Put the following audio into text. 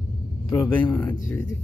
Problema de